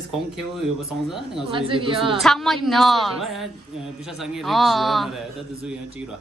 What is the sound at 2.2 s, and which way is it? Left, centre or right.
A man's voice, centre.